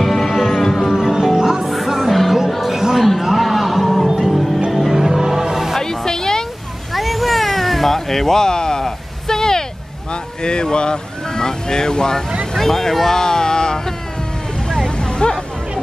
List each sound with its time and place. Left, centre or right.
0.0 s music: centre
0.3 s music: centre
0.6 s music: centre
0.8 s music: centre
1.7 s music: centre
2.7 s music: centre
5.0 s music: centre
5.8 s music: centre
6.9 s cat: centre
10.4 s boat: left
12.5 s a sound: centre
14.7 s vehicle: left